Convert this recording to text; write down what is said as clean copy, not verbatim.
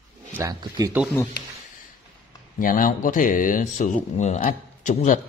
Giá cực kỳ tốt luôn. Nhà nào cũng có thể sử dụng át chống giật.